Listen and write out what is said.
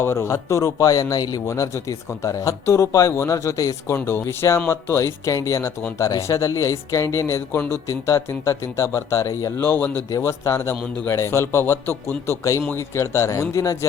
ಅವರು 10 ರೂಪಾಯಿಯನ್ನ ಇಲ್ಲಿ ಓನರ್ ಜೊತೆ ಇಸ್ಕೊಂತಾರೆ. 10 ರೂಪಾಯಿ ಓನರ್ ಜೊತೆ ಇಸ್ಕೊಂಡು ವಿಷ ಮತ್ತು ಐಸ್ ಕ್ಯಾಂಡಿಯನ್ನ ತಗೊಂತಾರೆ. ವಿಷದಲ್ಲಿ ಐಸ್ ಕ್ಯಾಂಡಿಯನ್ನ ಎದ್ಕೊಂಡು ತಿಂತಾ ತಿಂತಾ ತಿಂತಾ ಬರ್ತಾರೆ. ಎಲ್ಲೋ ಒಂದು ದೇವಸ್ಥಾನದ ಮುಂದುಗಡೆ ಸ್ವಲ್ಪ ಹೊತ್ತು ಕುಂತು ಕೈ ಮುಗಿ ಕೇಳ್ತಾರೆ, ಮುಂದಿನ.